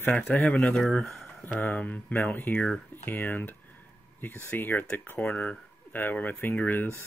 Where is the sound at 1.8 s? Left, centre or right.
Left.